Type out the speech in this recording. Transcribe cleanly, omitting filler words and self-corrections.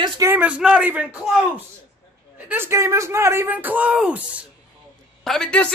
This game is not even close. This game is not even close. I mean, this